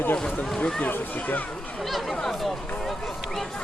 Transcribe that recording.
Якось там трюків, щось таке.